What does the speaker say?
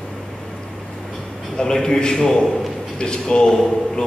I would like to show this called.